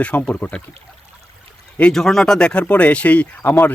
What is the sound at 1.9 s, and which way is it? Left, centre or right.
Speech, centre.